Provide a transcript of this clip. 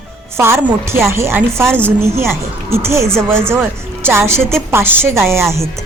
फार मोठी आहे आणि फार जुनीही आहे. इथे जवळजवळ 400 ते 500 गाया आहेत.